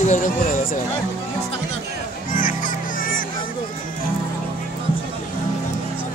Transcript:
পড়ে গেছে।